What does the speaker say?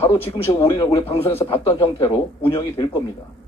바로 지금 우리 방송에서 봤던 형태로 운영이 될 겁니다.